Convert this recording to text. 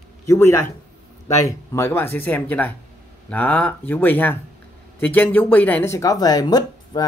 USB đây. Đây, mời các bạn sẽ xem trên đây. Đó, USB ha. Thì trên USB này nó sẽ có về mic.